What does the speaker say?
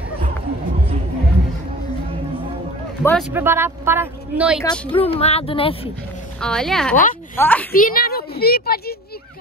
Bora se preparar para noite. Ficar aprumado, né, filho? Olha, ó, pina no pipa de.